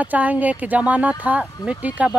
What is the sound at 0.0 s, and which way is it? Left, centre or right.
Speech, centre.